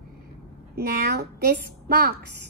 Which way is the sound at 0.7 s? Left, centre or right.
Right.